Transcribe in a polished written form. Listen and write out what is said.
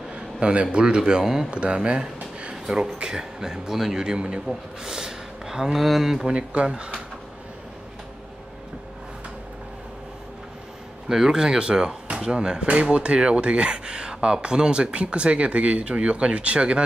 그다음에 물 2병, 그 다음에 요렇게, 네, 문은 유리문이고, 방은 보니까 네, 요렇게 생겼어요. 그죠? 네, 페이브 호텔이라고 되게 분홍색, 핑크색에 되게 좀 약간 유치하긴.